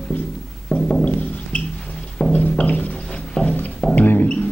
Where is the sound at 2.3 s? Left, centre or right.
Left.